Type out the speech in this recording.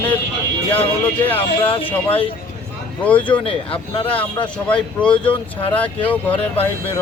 ইয়া হলো যে আমরা সবাই প্রয়োজনে, আমরা সবাই প্রয়োজন ছাড়া কেউ ঘরের বাহির বের।